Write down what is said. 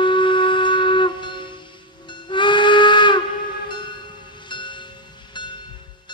(no speech)